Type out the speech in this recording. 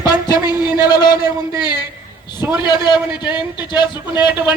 పంచమి ఈ నెలలోనే ఉంది. సూర్యదేవుని జయంతి చేసుకునేటువంటి.